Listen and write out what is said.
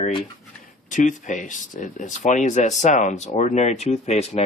Toothpaste. As funny as that sounds, ordinary toothpaste can